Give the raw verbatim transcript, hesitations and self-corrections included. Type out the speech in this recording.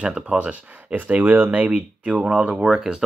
Deposit. If they will, maybe do it when all the work is done.